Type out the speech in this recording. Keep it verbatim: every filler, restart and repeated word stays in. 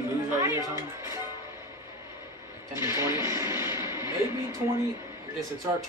Moves right here or something. Like ten to twenty. Maybe twenty. I guess it's our turn.